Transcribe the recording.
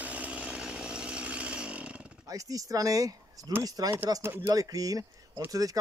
A i z té strany, z druhé strany teda jsme udělali klín. On se teďka